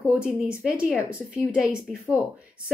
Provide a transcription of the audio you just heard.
Recording these videos a few days before.